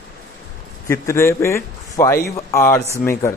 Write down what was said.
कितने में? 5 आवर्स में कर।